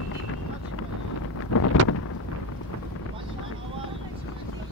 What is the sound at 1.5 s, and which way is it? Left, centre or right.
Wind noise, left.